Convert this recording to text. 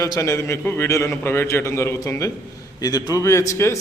అనేది మీకు వీడియోలను ప్రొవైడ్ చేయడం జరుగుతుంది. ఇది 2 BHK.